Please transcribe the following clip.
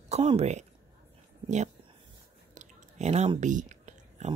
Cornbread. Yep. And I'm beat. I'm